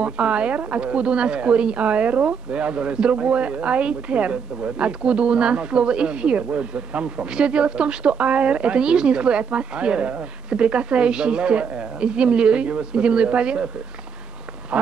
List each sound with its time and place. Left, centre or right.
0.0 s a woman's voice: right